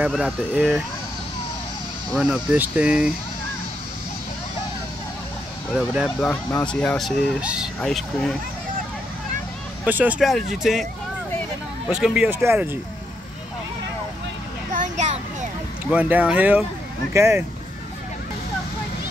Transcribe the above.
Grab it out the air. Run up this thing. Whatever that bouncy house is, ice cream. What's your strategy, Tink? What's gonna be your strategy? Going downhill. Going downhill? Okay.